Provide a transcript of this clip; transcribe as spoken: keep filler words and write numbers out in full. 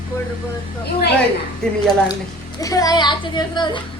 येऊ राहिले ना. ते मी याला आणले. आजच्या दिवस राहू द्या.